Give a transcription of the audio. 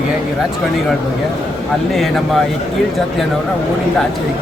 ಈ ರಾಜಕಾರಣಿಗಳ ಬಗ್ಗೆ ಅಲ್ಲಿ ನಮ್ಮ ಈ ಕೀಳು ಜಾತಿ ಅನ್ನೋರನ್ನ ಊರಿಂದ ಆಚೆ.